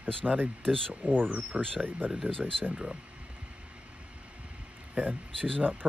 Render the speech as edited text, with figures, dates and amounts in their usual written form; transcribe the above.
It's not a disorder per se, but it is a syndrome. And she's not